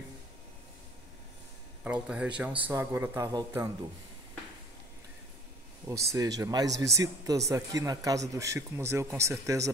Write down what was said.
Para outra região, só agora está voltando. Ou seja, mais visitas aqui na casa do Chico Museu, com certeza.